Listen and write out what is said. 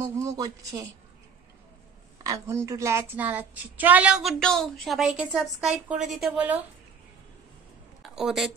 ঘুমু করছে আর ঘন্টু ল্যাচ নাড়াচ্ছে। চলো গুড্ডু, সবাইকে সাবস্ক্রাইব করে দিতে বলো। ওদের।